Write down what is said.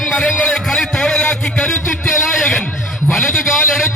മരങ്ങളെ കളിത്തോഴലാക്കി കരുത്തുറ്റിയ നായകൻ വലതുകാലെടുത്ത്.